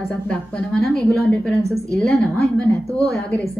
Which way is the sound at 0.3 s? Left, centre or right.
Centre.